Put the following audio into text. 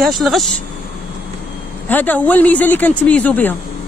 فيهاش الغش. هذا هو الميزة اللي كنتميزوا بها.